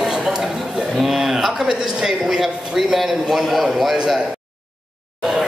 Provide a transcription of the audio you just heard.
Yeah. How come at this table we have three men and one woman? Why is that?